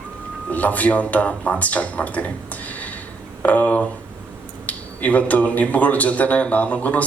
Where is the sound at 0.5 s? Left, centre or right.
Left.